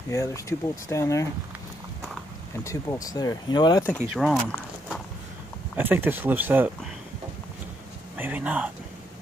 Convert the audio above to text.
Yeah, there's two bolts down there and two bolts there. You know what? I think he's wrong. I think this lifts up. Maybe not.